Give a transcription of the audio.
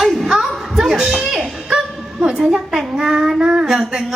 เอ้าเจ้าพี่ก็หม่อมฉันอยากแต่งงานน่ะ อยากแต่ง